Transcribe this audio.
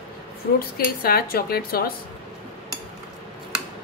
Fruits के साथ chocolate sauce.